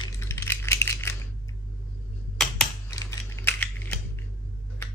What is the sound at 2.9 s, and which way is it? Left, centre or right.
Scissors, centre.